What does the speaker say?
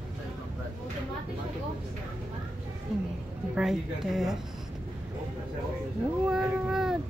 Brightest. What?